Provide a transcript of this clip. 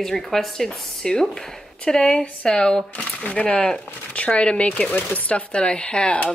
He's requested soup today, so I'm gonna try to make it with the stuff that I have.